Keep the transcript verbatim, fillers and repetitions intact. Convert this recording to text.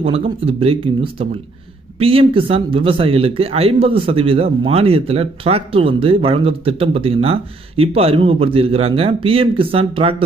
வணக்கம், இது breaking news Tamil. PM Kisan விவசாயிகளுக்கு ஐம்பது சதவீத மானியத்தில் டிராக்டர் வந்து வழங்குற திட்டம் பார்த்தீங்கன்னா இப்போ அறிமுகப்படுத்தி இருக்கிறாங்க. PM Kisan tractor.